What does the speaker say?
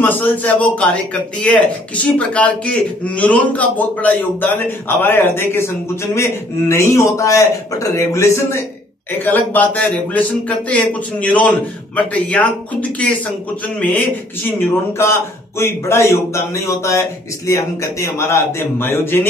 Muscles है वो कार्य करती है। किसी प्रकार के न्यूरॉन का बहुत बड़ा योगदान हमारे हृदय के संकुचन में नहीं होता है। बट रेगुलेशन एक अलग बात है, रेगुलेशन करते हैं कुछ न्यूरॉन, बट यहाँ खुद के संकुचन में किसी न्यूरॉन का कोई बड़ा योगदान नहीं होता है, इसलिए हम कहते हैं हमारा हृदय मायोजेनिक।